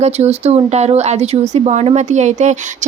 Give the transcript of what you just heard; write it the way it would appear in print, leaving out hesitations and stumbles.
చూస్తూ ఉంటారు. అది చూసి భానుమతి అయితే.